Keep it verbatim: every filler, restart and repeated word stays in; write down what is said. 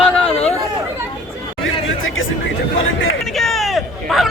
చెప్పాలంటే.